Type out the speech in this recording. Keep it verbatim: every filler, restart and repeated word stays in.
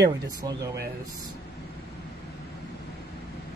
This logo is.